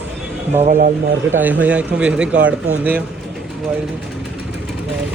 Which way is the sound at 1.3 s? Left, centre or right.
Centre.